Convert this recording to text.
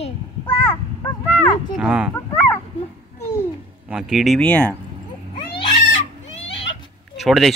हाँ, वहाँ कीड़ी भी है, छोड़ दे।